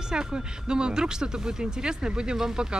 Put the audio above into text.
Всякую. Думаю, вдруг что-то будет интересное, будем вам показывать.